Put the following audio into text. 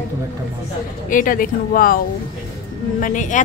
এটা দেখুন, ওয়াও, মানে।